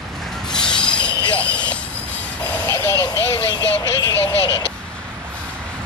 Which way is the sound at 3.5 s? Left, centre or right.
Left.